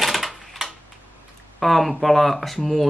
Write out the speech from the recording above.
Aamupala smoothie.